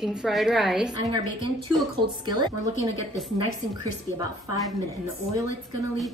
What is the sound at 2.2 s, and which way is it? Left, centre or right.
Speech, centre.